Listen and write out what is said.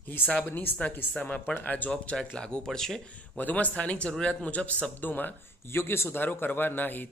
હિસાબનીસના કિસ્સામાં પણ આ જોબ ચાર્ટ લાગુ પડશે. વધુમાં સ્થાનિક જરૂરિયાત મુજબ શબ્દોમાં યોગ્ય સુધારો કરવાના.